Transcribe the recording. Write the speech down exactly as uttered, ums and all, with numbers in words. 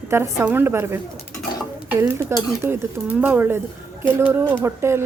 ಈ ಥರ ಸೌಂಡ್ ಬರಬೇಕು. ಹೆಲ್ತ್ಗಂತೂ ಇದು ತುಂಬ ಒಳ್ಳೆಯದು. ಕೆಲವರು ಹೊಟ್ಟೆಯಲ್ಲಿ.